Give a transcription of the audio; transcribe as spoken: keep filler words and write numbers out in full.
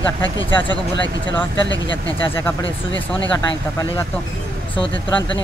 इकट्ठा की, चाचा को बोला कि चलो हॉस्पिटल लेके चलते हैं। चाचा कपड़े, सुबह सोने का टाइम था, पहली बात तो सोते तुरंत नहीं।